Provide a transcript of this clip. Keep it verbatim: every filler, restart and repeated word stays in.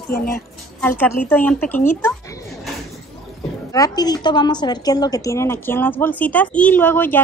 Tiene al Carlito ahí en pequeñito. Rapidito vamos a ver qué es lo que tienen aquí en las bolsitas y luego ya.